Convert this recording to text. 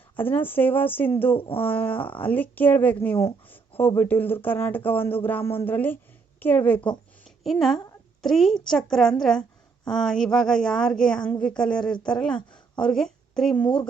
ಅದನ್ನು ಸೇವಾ ಸಿಂಧು ಅಲ್ಲಿ ಕೇಳ್ಬೇಕು ನೀವು ಹೋಗ್ಬಿಟ್ಟು. ಇಲ್ದ್ರ ಕರ್ನಾಟಕ ಒಂದು ಗ್ರಾಮ ಒಂದರಲ್ಲಿ ಕೇಳಬೇಕು. ಇನ್ನು ತ್ರಿಚಕ್ರ ಅಂದ್ರೆ ಇವಾಗ ಯಾರಿಗೆ ಅಂಗವಿಕಲರು ಇರ್ತಾರಲ್ಲ ಅವ್ರಿಗೆ ಮೂರು.